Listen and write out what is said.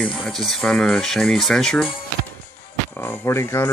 I just found a shiny Sandshrew. Horde encounter.